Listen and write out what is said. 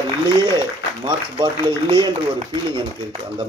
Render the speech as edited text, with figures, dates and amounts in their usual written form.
இல்லையே, மார்க்ஸ் பாட்டில் இல்லையே என்ற ஒரு ஃபீலிங் எனக்கு இருக்குது. அந்த.